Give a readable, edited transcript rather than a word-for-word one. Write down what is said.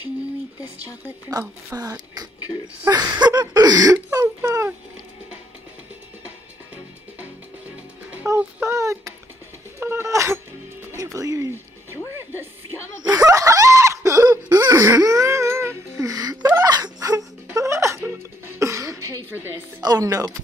Can you eat this chocolate for me? Oh fuck. Kiss. Oh fuck. Oh fuck. Please believe me. You're the scum of the... You'll pay for this. Oh no.